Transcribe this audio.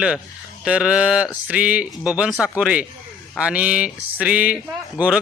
तर श्री बबन साकोरे आणि श्री गोरख.